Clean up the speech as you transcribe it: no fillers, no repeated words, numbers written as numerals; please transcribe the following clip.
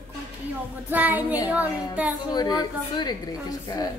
Kokį jogurtą? Ai, ne jogurtą, Sūrį, sūrį graikišką.